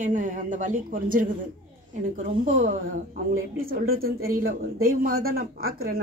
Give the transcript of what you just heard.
அந்த வலி குறைஞ்சிருக்குது. எனக்கு ரொம்ப அவங்கள எப்படி சொல்கிறதுன்னு தெரியல. ஒரு தெய்வமாக தான் நான் பார்க்குறேன்.